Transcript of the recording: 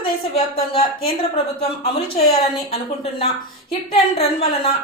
దేశవ్యాప్తంగా కేంద్ర ప్రభుత్వం అమలు చేయాలని అనుకుంటున్న hit and run వలన.